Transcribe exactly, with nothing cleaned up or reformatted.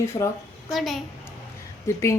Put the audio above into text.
Frock. कुठे? ते pink.